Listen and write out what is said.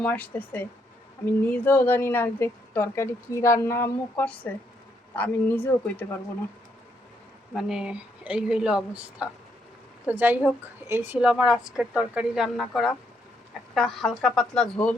আসতেছে। আমি নিজেও জানি না যে তরকারি কি রান্না আম্মু করছে, তা আমি নিজেও কইতে পারবো না। মানে এই হইল অবস্থা। তো যাই হোক, এই ছিল আমার আজকের তরকারি রান্না করা। একটা হালকা পাতলা ঝোল।